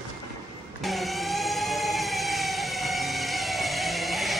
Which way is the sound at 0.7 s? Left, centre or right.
Centre.